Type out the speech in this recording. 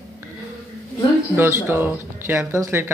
दोस्तों, champions league.